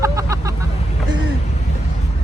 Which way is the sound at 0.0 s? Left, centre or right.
Centre.